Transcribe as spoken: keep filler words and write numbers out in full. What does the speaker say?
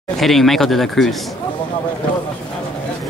Hitting Michael De La Cruz.